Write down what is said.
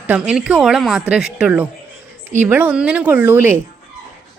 എനിക്ക് ഓളെ മാത്രമേ ഇഷ്ടമുള്ളൂ. ഇവളൊന്നിനും കൊള്ളൂലേ.